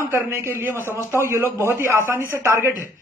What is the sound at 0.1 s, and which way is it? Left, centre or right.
A man's voice, right.